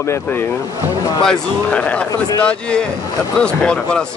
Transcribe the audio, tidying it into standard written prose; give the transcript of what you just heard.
Momento aí, né? Mas a felicidade é transborda o coração.